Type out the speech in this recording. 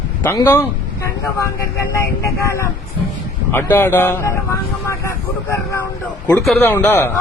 தங்கம்? தங்கம் வாங்குறதெல்லாம் இந்த காலம். அடாடா. வாங்க மாட்டா, குடுக்கறதா உண்டு. கொடுக்கறதா உண்டா?